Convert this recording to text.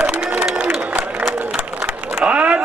आज।